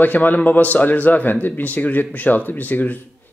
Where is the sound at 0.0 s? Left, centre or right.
Left.